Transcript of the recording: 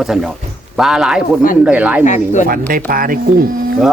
ซั่นดอกปลาหลายคนมันได้หลายมื้อนี้ ฝันได้ปลาได้กุ้ง เอ